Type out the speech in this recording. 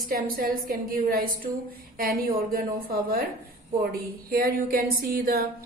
Stem cells can give rise to any organ of our body. Here you can see the